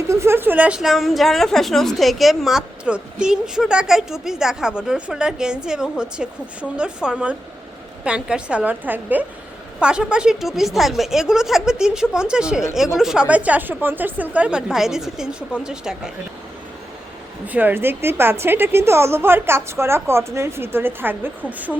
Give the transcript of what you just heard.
চলে আসলাম Jahanara fashion house থেকে। মাত্র 300 টাকায় টু পিস দেখাবো। ডোর শোল্ডার গেঞ্জি এবং হচ্ছে খুব সুন্দর ফর্মাল প্যান্ট কাট সালোয়ার থাকবে, পাশাপাশি টু পিস থাকবে। এগুলো থাকবে 350-এ। এগুলো সবাই 450 সেল করে, বাট ভাই দিচ্ছে 350 টাকায়। ভিউয়ার্স, দেখতেই পাচ্ছেন, এটা কিন্তু অল ওভার কাজ করা কটনের ভিতরে থাকবে, খুব সুন্দর।